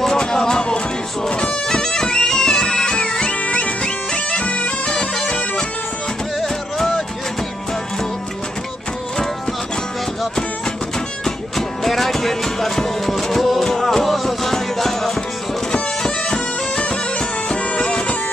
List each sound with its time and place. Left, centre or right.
0.2 s music: centre
1.8 s bagpipes: centre
4.9 s bagpipes: centre
6.4 s music: centre
11.2 s music: centre
17.5 s bagpipes: left